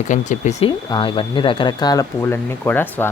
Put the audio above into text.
అందుకని చెప్పేసి ఇవన్నీ రకరకాల పువ్వులన్నీ కూడా స్వామి.